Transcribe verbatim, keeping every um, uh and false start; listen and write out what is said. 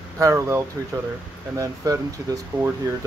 parallel to each other and then fed into this board here.